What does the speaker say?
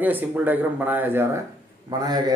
Simple diagram बनाया जा रहा है, बनाया गया।